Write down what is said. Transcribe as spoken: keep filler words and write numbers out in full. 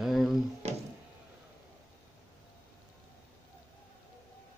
Down.